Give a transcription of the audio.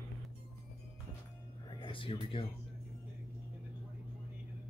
Alright guys, here we go.